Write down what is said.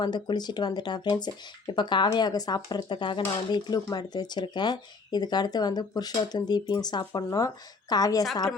வந்து குளிச்சுட்டு வந்துட்டா ஃப்ரெண்ட்ஸ். இப்போ காவியாவுக்கு சாப்பிட்றதுக்காக நான் வந்து இட்லி உப்புமா எடுத்து வச்சுருக்கேன். இதுக்கு அடுத்து வந்து புருஷோத்தும் தீபியும் சாப்பிட்ணும். காவியா.